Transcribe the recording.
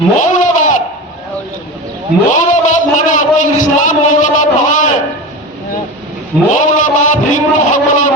মৌলবাদ, মৌলবাদ মানে অকল ইছলাম মৌলবাদ নহয়। মৌলবাদ হিন্দুসকলৰ।